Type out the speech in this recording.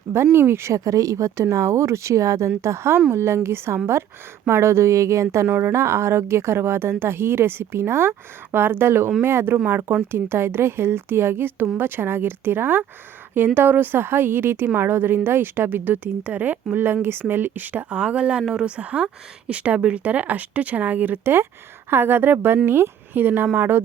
ಬನ್ನಿ ವೀಕ್ಷಕರೇ, ಇವತ್ತು ನಾವು ರುಚಿಯಾದಂತಹ ಮುಲ್ಲಂಗಿ ಸಾಂಬಾರು ಮಾಡೋದು ಹೇಗೆ ಅಂತ ನೋಡೋಣ. ಆರೋಗ್ಯಕರವಾದಂಥ ಈ ರೆಸಿಪಿನ ವಾರದಲ್ಲಿ ಒಮ್ಮೆ ಆದರೂ ಮಾಡ್ಕೊಂಡು ತಿಂತಾಯಿದ್ರೆ ಹೆಲ್ತಿಯಾಗಿ ತುಂಬ ಚೆನ್ನಾಗಿರ್ತೀರ. ಎಂಥವರು ಸಹ ಈ ರೀತಿ ಮಾಡೋದ್ರಿಂದ ಇಷ್ಟ ಬಿದ್ದು ತಿಂತಾರೆ. ಮುಲ್ಲಂಗಿ ಸ್ಮೆಲ್ ಇಷ್ಟ ಆಗಲ್ಲ ಅನ್ನೋರು ಸಹ ಇಷ್ಟ ಬೀಳ್ತಾರೆ, ಅಷ್ಟು ಚೆನ್ನಾಗಿರುತ್ತೆ. ಹಾಗಾದರೆ ಬನ್ನಿ ಇದನ್ನು ಮಾಡೋದು.